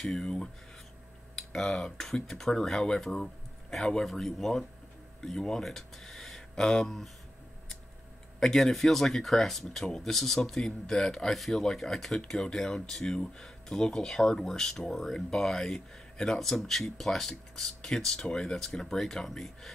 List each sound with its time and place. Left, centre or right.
0.0 s speech: centre
1.3 s tick-tock: centre
2.0 s speech: centre
8.4 s speech: centre